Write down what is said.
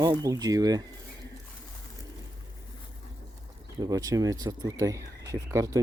Obudziły. Zobaczymy, co tutaj się w kartonie.